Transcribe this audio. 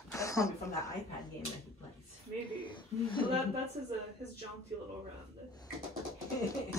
That's probably from that iPad game that he plays. Maybe. Well, that's his jaunty little run.